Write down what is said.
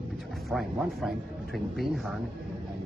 A frame, one frame between Bean Hung and